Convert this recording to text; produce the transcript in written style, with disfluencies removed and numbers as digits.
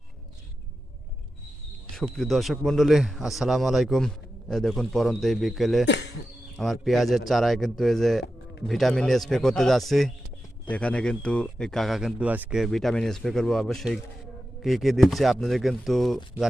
সুপ্রিয় দর্শক মণ্ডলী, আসসালামু আলাইকুম। দেখুন পরন্ত এই বিকেলে আমার পেঁয়াজের চারায় কিন্তু এই যে ভিটামিন স্প্রে করতে যাচ্ছি। এখানে কিন্তু এই কাকা কিন্তু আজকে ভিটামিন স্প্রে করবো। অবশ্যই কী কী দিচ্ছে আপনাদের কিন্তু।